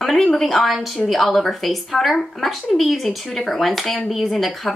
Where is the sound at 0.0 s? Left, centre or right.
Centre.